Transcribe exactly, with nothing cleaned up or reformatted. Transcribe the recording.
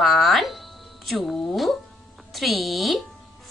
One, two, three.